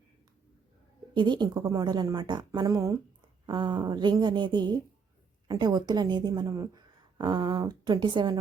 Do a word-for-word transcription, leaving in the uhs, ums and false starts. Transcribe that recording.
ఇది ఇంకొక మోడల్ అనమాట. మనము రింగ్ అనేది, అంటే ఒత్తులు అనేది మనము ట్వంటీ సెవెన్.